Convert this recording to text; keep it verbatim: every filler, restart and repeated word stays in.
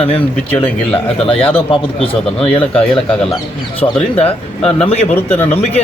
ನಾನೇನು ಬಿಚ್ಚಿ ಹೇಳೋಂಗಿಲ್ಲ, ಆಯ್ತಲ್ಲ? ಯಾವುದೋ ಪಾಪದ ಕೂಸು ಅದಲ್ಲ, ನಾನು ಹೇಳಕ್ಕೆ ಹೇಳೋಕ್ಕಾಗಲ್ಲ. ಸೊ ಅದರಿಂದ ಆ, ನಮಗೆ ಬರುತ್ತೆ ಅನ್ನೋ ನಂಬಿಕೆ.